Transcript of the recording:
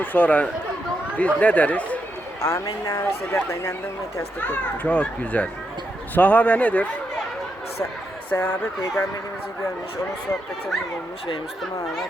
Sonra biz ne deriz? Amenna ve sedakla inandım ve tasdik ettim. Çok güzel. Sahabe nedir? Sahabe peygamberimizi görmüş, onun sohbetinde bulunmuş ve Müslüman olarak.